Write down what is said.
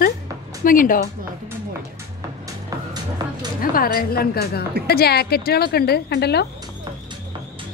ഭംഗിയുണ്ടോ? ഞാൻ പറയല്ല. ജാക്കറ്റുകളൊക്കെ ഉണ്ട് കണ്ടല്ലോ.